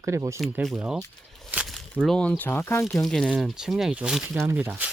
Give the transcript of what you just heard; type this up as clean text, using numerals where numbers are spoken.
그래 보시면 되고요. 물론 정확한 경계는 측량이 조금 필요합니다.